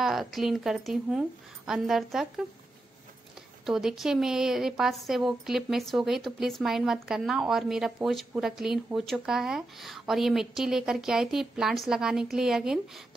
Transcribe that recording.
Clean करती हूँ अंदर तक। तो देखिए मेरे पास से वो क्लिप मिस हो गई, तो प्लीज़ माइंड मत करना। और मेरा पोर्च पूरा क्लीन हो चुका है। और ये मिट्टी लेकर के आई थी प्लांट्स लगाने के लिए अगेन।